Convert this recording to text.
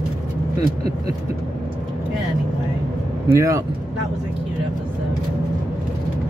Anyway. Yeah. That was a cute episode.